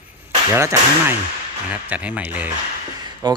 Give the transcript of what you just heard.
เดี๋ยวเราจัดให้ใหม่นะครับ จัดให้ใหม่เลย โอ